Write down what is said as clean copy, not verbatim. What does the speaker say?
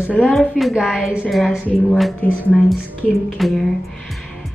A lot of you guys are asking what is my skincare.